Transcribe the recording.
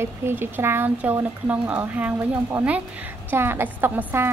ជាច្រើនចូលនៅក្នុងហាងវិញបងប្អូនណាចាដាច់ស្តុកម្សា។